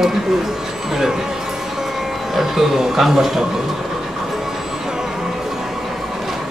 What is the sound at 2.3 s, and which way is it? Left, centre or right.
Speech, centre.